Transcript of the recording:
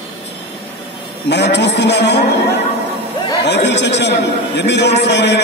మనం చూస్తున్నాము rifle section ఎన్ని రౌండ్స్ ఫైర్.